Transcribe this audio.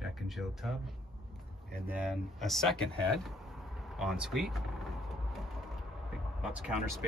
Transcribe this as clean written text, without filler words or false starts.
Jack and Jill tub. And then a second head ensuite. Lots of counter space.